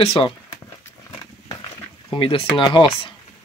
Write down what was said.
Pessoal, comida assim na roça.